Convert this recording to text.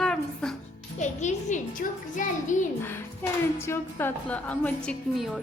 Mısın? Ya Gülsün çok güzel değil mi? Evet, çok tatlı ama çıkmıyor.